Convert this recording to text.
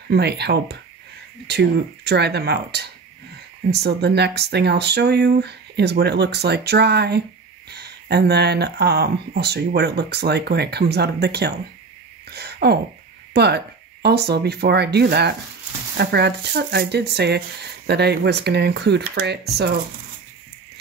Might help to dry them out. And so the next thing I'll show you is what it looks like dry, and then I'll show you what it looks like when it comes out of the kiln. Oh, but also before I do that, I forgot to tell, I did say that I was going to include frit, so